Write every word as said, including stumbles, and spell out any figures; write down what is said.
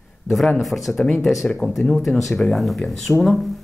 Dovranno forzatamente essere contenute e non serviranno più a nessuno?